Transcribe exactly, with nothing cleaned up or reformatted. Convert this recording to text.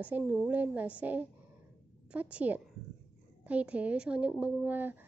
Sẽ nhú lên và sẽ phát triển thay thế cho những bông hoa.